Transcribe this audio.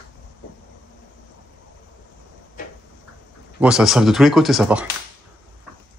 Ouais, ça save de tous les côtés, ça part.